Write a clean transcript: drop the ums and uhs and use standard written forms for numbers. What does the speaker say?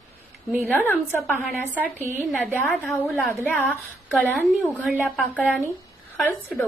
मिलन आमचं पाहण्यासाठी नद्या धावू लागल्या, कळ्यांनी उघडल्या पाकळ्यांनी. हळूच.